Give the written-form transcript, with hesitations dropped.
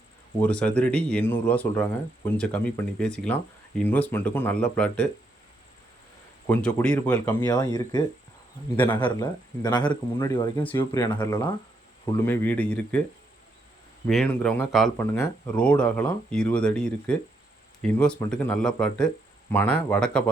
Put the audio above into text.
ஒரு சதுரடி 800 ரூவா சொல்கிறாங்க. கொஞ்சம் கம்மி பண்ணி பேசிக்கலாம். இன்வெஸ்ட்மெண்ட்டுக்கும் நல்ல பிளாட்டு. கொஞ்சம் குடியிருப்புகள் கம்மியாக தான் இருக்குது இந்த நகரில். இந்த நகருக்கு முன்னாடி வரைக்கும் சிவப்பிரியா நகர்லலாம் ஃபுல்லுமே வீடு இருக்குது. வேணுங்கிறவங்க கால் பண்ணுங்கள். ரோடு அகலம் 20 அடி இருக்குது. இன்வெஸ்ட்மெண்ட்டுக்கு நல்ல பிளாட்டு. மனை வடக்க.